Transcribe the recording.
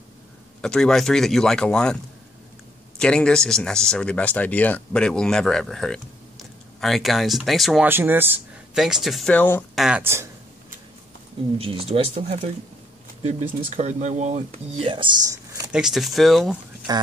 a 3x3 that you like a lot, getting this isn't necessarily the best idea, but it will never ever hurt. Alright guys, thanks for watching this. Thanks to Phil at... Ooh, geez, do I still have their business card in my wallet? Yes. Thanks to Phil.